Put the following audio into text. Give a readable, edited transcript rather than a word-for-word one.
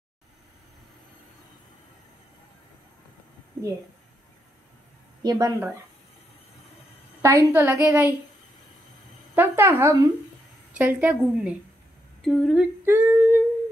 ये बन रहा है, टाइम तो लगेगा ही। तब तक हम चलते हैं घूमने।